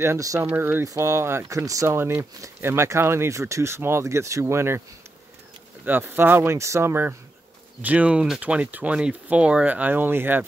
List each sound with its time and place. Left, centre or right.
0.0 s speech: right
0.6 s speech: right
0.8 s speech: right
2.0 s speech: right
5.9 s speech: right
7.8 s speech: centre